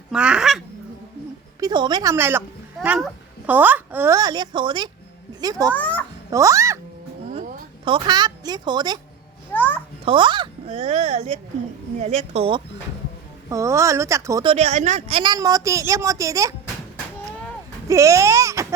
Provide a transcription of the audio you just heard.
หมา พี่โถไม่ทำอะไรหรอก นั่ง โถ เออ เรียกโถดิ เรียกโถ โถ โถครับ เรียกโถดิ โถ เออ เรียก เนี่ย เรียกโถ เออ รู้จักโถตัวเดียว ไอ้นั่นโมจิ เรียกโมจิดิ เจ๊